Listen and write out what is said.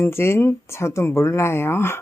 저도 몰라요.